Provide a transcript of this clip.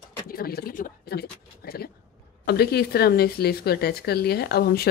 अब देखिए इस तरह हमने इस लेस को अटैच कर लिया है। अब हम